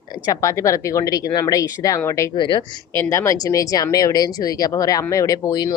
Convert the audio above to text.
ചപ്പാത്തി പറത്തിക്കൊണ്ടിരിക്കുന്ന നമ്മുടെ ഇഷിത അങ്ങോട്ടേക്ക് വരും. എന്താ മഞ്ജുമേച്ചി അമ്മ എവിടെയെന്ന് ചോദിക്കുക. അപ്പോൾ പറയും അമ്മ എവിടെ പോയി എന്ന്.